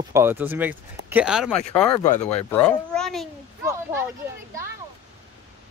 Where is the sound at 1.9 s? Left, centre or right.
Centre.